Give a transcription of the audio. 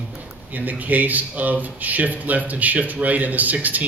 In the case of shift left and shift right in the 16